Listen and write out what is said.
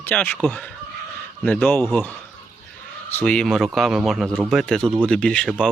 Тяжко, недовго. Своїми руками можна зробити. Тут буде більше.